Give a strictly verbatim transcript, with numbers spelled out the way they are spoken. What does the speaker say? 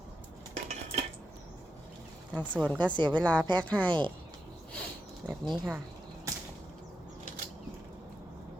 ทางสวนก็เสียเวลาแพ็คให้ แบบนี้ค่ะ